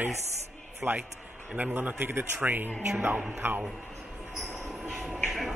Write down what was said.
Nice flight, and I'm gonna take the train to downtown.